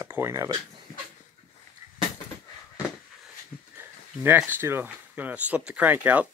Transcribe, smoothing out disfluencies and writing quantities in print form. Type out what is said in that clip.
Point of it. Next, it'll going to slip the crank out.